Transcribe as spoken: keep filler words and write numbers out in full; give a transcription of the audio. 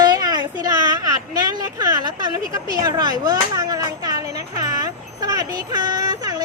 ยอ่างศิลาอัดแน่นเลยค่ะ แล้วตำน้ำพริกกะปิอร่อยเวอร์วังอลังการเลยนะคะ สวัสดีค่ะสั่งเลย.